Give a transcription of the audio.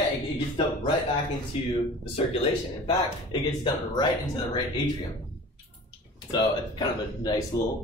It gets dumped right back into the circulation. In fact, it gets dumped right into the right atrium. So it's kind of a nice little